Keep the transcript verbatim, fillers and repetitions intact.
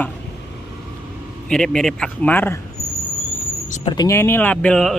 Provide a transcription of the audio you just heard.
Mirip-mirip Akmar. Sepertinya ini label.